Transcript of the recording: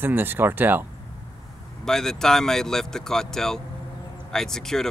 In this cartel. By the time I had left the cartel, I had secured a